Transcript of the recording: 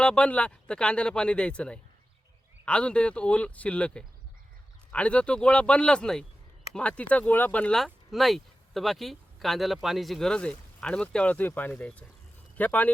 बनला तर कांद्याला पाणी द्यायचं नाही, अजून त्याच्यात ओल शिल्लक आहे. आणि जर तो गोळा बनलाच नाही, मातीचा गोळा बनला नाही, तर बाकी कांद्याला पाण्याची गरज आहे आणि मग त्यावेळेला तुम्ही पाणी द्यायचं आहे. ह्या पाणी.